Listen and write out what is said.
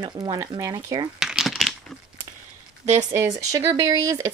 One manicure. This is Sugarberries. It's